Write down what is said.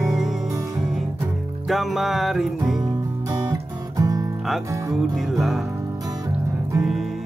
Kamar ini aku dilahirkan.